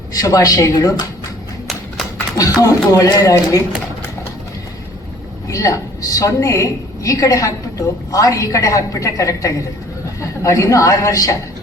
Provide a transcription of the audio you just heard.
ಶುಭಾಶಯಗಳು, ಒಳ್ಳೆಯದಾಗಲಿ. ಇಲ್ಲ, 0 ಈ ಕಡೆ ಹಾಕ್ಬಿಟ್ಟು 6 ಈ ಕಡೆ ಹಾಕ್ಬಿಟ್ರೆ ಕರೆಕ್ಟಾಗಿರುತ್ತೆ. ಅವ್ರು ಇನ್ನೂ 6 ವರ್ಷ.